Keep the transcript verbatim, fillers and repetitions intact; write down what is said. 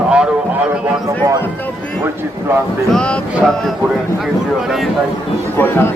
আরো আরো বর্ণময় বৈচিত্র্য আনতে শান্তিপুরের কেন্দ্রীয় ব্যবসায়ী কল্যাণ।